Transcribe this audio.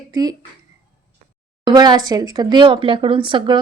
शक्ती प्रबळ असेल तर देव आपल्याकडून सगळं.